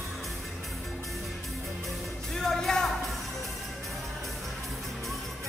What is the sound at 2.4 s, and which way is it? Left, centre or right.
Music, centre.